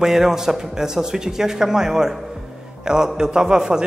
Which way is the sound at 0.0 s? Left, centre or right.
Centre.